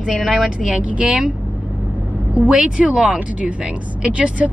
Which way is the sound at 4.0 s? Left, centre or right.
Right.